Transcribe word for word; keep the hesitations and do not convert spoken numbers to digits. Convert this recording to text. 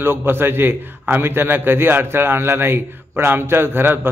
लोक बसायचे. आम्ही त्यांना कधी अडथळा आणला नाही, पण आमच्या घरात.